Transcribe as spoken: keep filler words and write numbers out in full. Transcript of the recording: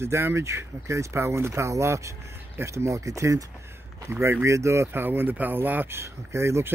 The damage, okay, it's power window, power locks, aftermarket tint. The right rear door, power window, power locks. Okay, looks